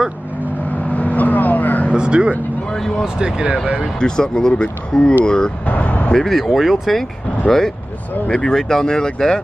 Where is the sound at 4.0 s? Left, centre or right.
Centre.